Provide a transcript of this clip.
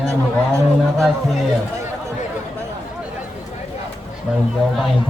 งามของนารายณ์เทพ บั้งเดียวบั้ง